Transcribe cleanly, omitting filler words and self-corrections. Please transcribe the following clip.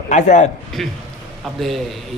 আচ্ছা। আপনি।